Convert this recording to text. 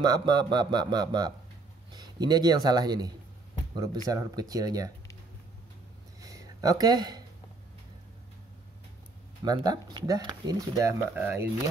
Maaf, maaf, maaf, maaf, maaf, maaf. Ini aja yang salahnya nih. Huruf besar, huruf kecilnya. Oke. Mantap, sudah. Ini sudah ilmiah.